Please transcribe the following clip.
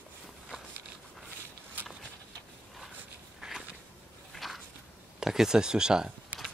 Takie coś słyszałem.